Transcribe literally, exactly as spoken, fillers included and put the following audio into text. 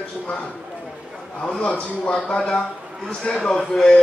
Gentleman, àwọn náà ti ń wọ agbádá instead of. Uh,